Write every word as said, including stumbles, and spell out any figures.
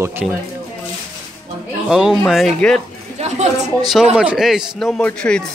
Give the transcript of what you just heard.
Looking. Oh my god. So much Ace, no more treats.